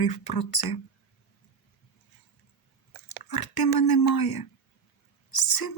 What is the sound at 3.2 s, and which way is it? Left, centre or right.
Speech, left.